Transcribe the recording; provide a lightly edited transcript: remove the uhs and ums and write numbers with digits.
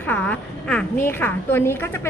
ค่ะ อ่ะนี่ค่ะ ตัวนี้ก็จะเป็น